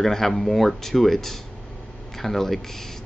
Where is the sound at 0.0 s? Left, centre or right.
Centre.